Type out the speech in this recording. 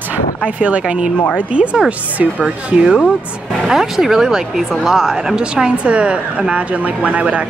I feel like I need more. These are super cute. I actually really like these a lot. I'm just trying to imagine like when I would actually